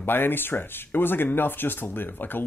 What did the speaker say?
By any stretch. It was like enough just to live, like a